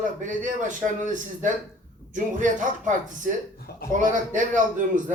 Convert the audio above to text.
Belediye Başkanlığı'nı sizden Cumhuriyet Halk Partisi olarak devraldığımızda.